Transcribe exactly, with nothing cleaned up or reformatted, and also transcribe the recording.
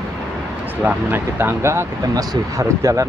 Setelah menaiki tangga, kita masih harus jalan.